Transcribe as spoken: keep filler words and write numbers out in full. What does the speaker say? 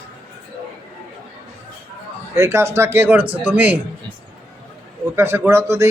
এই কাজটা কে করছে? তুমি? ওই পাশে ঘোরা তো দেখি।